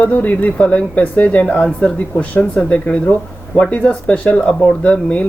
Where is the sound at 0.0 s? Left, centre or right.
Left.